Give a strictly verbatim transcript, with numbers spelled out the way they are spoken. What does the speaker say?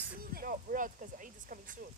No, we're out because Eid is coming soon.